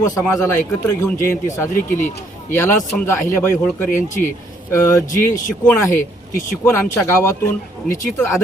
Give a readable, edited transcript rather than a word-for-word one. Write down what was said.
समाजाला एकत्र घेऊन जयंती साजरी केली. यालाच समजा अहिल्याबाई होळकर यांची जी शिकवण आहे ती शिकवण आमच्या गावातून निश्चित.